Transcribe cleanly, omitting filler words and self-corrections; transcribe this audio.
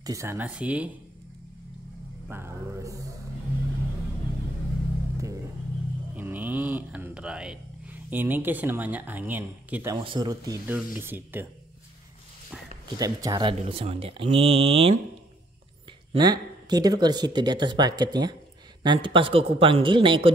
Di sana si Paus. Tuh. Ini Android. Ini guys namanya Angin. Kita mau suruh tidur di situ. Kita bicara dulu sama dia. Angin. Nak, tidur ko di situ di atas paketnya. Nanti pas ko kupanggil, naik ko.